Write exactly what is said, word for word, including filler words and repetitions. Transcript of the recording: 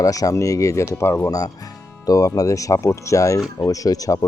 সামনে এগিয়ে যেতে পারবো না। তো আপনাদের সাপোর্ট চাই, অবশ্যই সাপোর্ট।